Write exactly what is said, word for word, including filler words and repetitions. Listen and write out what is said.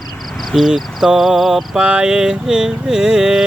อีกต่อไป.